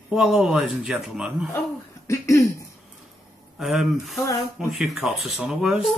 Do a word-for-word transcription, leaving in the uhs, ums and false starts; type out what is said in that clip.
Well, hello, ladies and gentlemen. Oh. Um, Hello. Well, you caught us unawares.